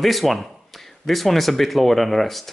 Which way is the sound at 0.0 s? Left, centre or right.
Centre.